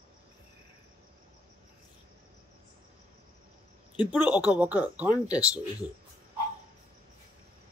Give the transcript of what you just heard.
ఇప్పుడు ఒక కాంటెక్స్ట్.